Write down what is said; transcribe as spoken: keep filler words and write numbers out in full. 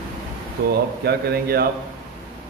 तो अब क्या करेंगे आप?